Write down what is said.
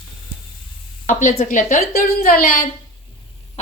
आपल्या चकल्या तर तळून झाल्यात.